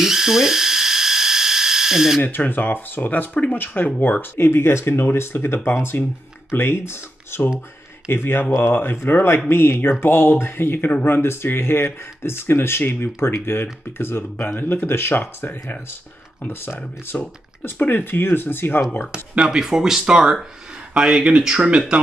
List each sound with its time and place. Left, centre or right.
0.0 s electric toothbrush: centre
2.2 s speech: left
3.5 s speech: left
14.3 s speech: left
17.2 s speech: left
19.1 s speech: centre